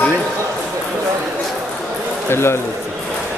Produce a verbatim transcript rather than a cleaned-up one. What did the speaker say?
Helal olsun.